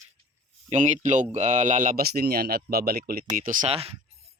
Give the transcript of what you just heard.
Yung itlog, lalabas din yan at babalik ulit dito sa